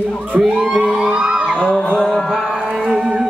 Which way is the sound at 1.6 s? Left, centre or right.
Left.